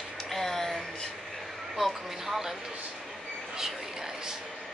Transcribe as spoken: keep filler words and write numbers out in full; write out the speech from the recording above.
And welcome in Holland. I'll show you guys.